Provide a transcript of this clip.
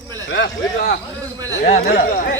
மேல.